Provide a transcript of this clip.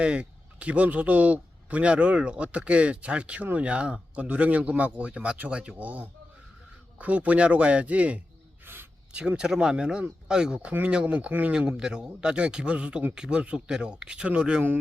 기본소득 분야를 어떻게 잘 키우느냐, 그 노령연금하고 이제 맞춰가지고 그 분야로 가야지. 지금처럼 하면은 아이고 국민연금은 국민연금대로, 나중에 기본소득은 기본소득대로, 기초노령